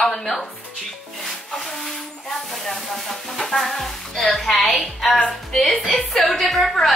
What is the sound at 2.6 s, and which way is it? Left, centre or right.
Music, centre.